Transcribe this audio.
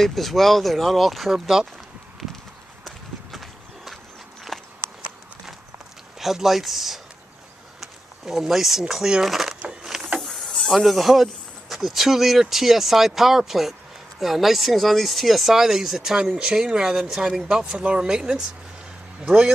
As well, they're not all curbed up. Headlights all nice and clear. Under the hood, the 2-liter TSI power plant. Now, nice things on these TSI, they use a timing chain rather than a timing belt for lower maintenance. Brilliant.